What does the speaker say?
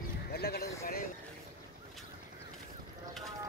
வெள்ளக்கடல் கரையை.